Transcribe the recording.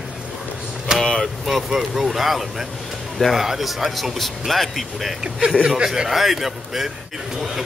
Motherfucker, Rhode Island, man. Damn. I just hope it's some black people there. You know what I'm saying? I ain't never been. The